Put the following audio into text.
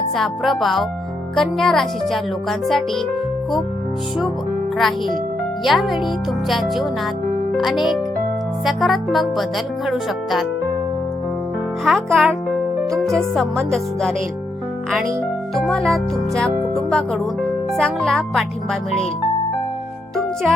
चा प्रभाव कन्या राशीच्या लोकांसाठी खूप शुभ राहील. यावेळी तुमच्या जीवनात अनेक सकारात्मक बदल घडू शकतात. हा काळ तुमचे संबंध सुधारेल आणि तुम्हाला तुमच्या कुटुंबाकडून चांगला पाठिंबा मिळेल. तुमच्या.